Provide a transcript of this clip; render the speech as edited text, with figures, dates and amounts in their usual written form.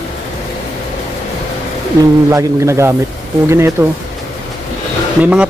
Yung lagi kong ginagamit. Pogi na ito. May mga